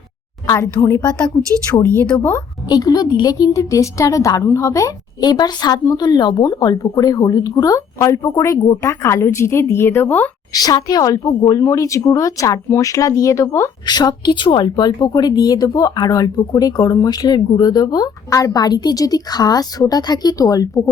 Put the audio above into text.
আর ধনেপাতা কুচি ছড়িয়ে দেবো। এগুলো দিলে কিন্তু টেস্টটা আরো দারুণ হবে। এবার স্বাদ মতন লবণ, অল্প করে হলুদ গুঁড়ো, অল্প করে গোটা কালো জিরে দিয়ে দেবো। সাথে অল্প গোলমরিচ গুঁড়ো, চাট মশলা দিয়ে দেবো। সব কিছু অল্প অল্প করে দিয়ে দেবো আর অল্প করে গরম মশলার গুঁড়ো দেবো। আর বাড়িতে যদি খাওয়া সোডা থাকে তো অল্প।